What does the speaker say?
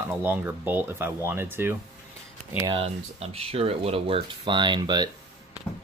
A longer bolt if I wanted to, and I'm sure it would have worked fine, but